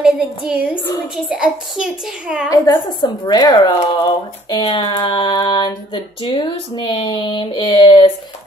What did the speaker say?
The Deuce, which is a cute hat. Hey, that's a sombrero. And the dude's name is